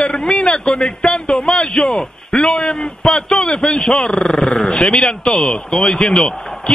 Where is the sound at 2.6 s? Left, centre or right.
Centre.